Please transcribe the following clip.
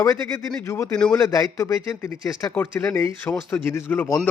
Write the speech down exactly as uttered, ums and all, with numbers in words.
কবে থেকে তিনি যুব তৃণমূলের দায়িত্ব পেয়েছেন, তিনি চেষ্টা করছিলেন এই সমস্ত জিনিসগুলো বন্ধ।